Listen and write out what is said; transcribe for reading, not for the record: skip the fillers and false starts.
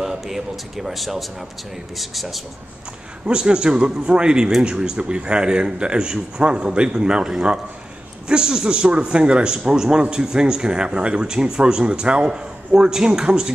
Be able to give ourselves an opportunity to be successful. I was going to say, with the variety of injuries that we've had, and as you've chronicled, they've been mounting up. This is the sort of thing that I suppose one of two things can happen. Either a team throws in the towel or a team comes together.